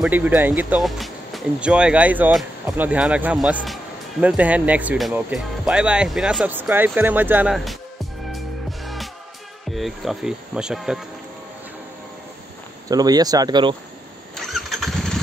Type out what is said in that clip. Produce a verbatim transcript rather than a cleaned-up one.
Video आएंगी, तो enjoy guys और अपना ध्यान रखना मस्त। मिलते हैं नेक्स्ट वीडियो में, okay bye bye. बिना सब्सक्राइब करें मत जाना। ये काफ़ी मशक्क़त। चलो भैया स्टार्ट करो।